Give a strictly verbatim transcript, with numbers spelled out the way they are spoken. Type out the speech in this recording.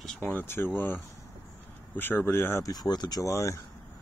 Just wanted to uh, wish everybody a happy fourth of July.